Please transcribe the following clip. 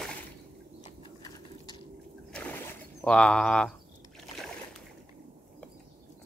Wah.